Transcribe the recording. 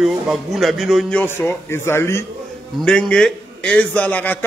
Bagu na bino nyonso ezali ndenge ezalaka.